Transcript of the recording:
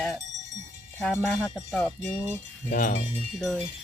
ถามมาเฮาก็ตอบอยู่ เจ้า โดย